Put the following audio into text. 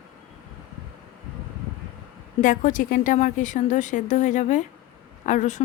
দেখো চিকেনটা আমার কি সুন্দর সেদ্ধ হয়ে যাবে। আর রসুন।